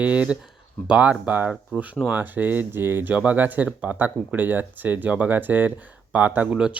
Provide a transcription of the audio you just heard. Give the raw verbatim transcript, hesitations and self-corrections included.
এর বারবার প্রশ্ন আসে যে জবা গাছের পাতা কুঁকড়ে যাচ্ছে, জবা গাছের পাতাগুলো।